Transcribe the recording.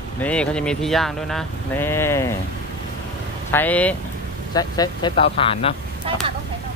นี่เขาจะมีที่ย่างด้วยนะ นี่ ใช้เตาถ่านเนาะ ใช่ค่ะต้องใช้เตา